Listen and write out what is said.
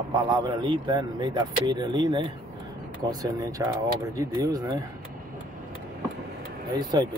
Palavra ali, tá? No meio da feira ali, né? Concernente à obra de Deus, né? É isso aí, pessoal.